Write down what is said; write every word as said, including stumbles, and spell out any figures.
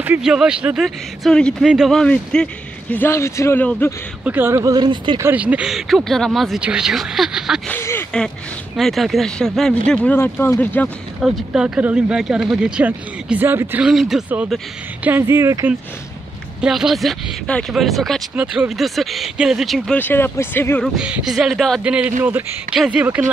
Hafif yavaşladı. Sonra gitmeye devam etti. Güzel bir troll oldu. Bakın arabaların isteri kar içinde. Çok yaramaz bir çocuk. Evet, evet arkadaşlar, ben videoyu buradan aklandıracağım. Azıcık daha kar alayım, belki araba geçer. Güzel bir troll videosu oldu. Kendinize iyi bakın. Daha fazla belki böyle sokağa çıkma troll videosu gelebilir çünkü böyle şeyler yapmayı seviyorum. Sizlerle daha adrenalinli olur. Kendinize iyi bakın.